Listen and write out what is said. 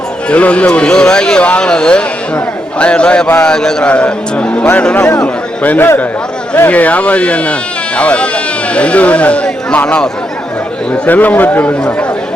எவ்வளோ வந்தால் 20 ரூபாய்க்கு வாங்கினது 18 ரூபாய்க்கு கேட்குறாங்க. 18 ரூபா கொடுத்துருவேன். 18,000. நீங்கள் வியாபாரி என்ன? வியாபாரி. எந்த ஊருண்ணா? அம்மா அண்ணாவாசல். உங்கள் செல் நம்பர் சொல்லுங்கண்ணா.